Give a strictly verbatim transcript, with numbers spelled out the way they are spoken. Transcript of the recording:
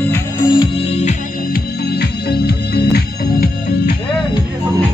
(no speech)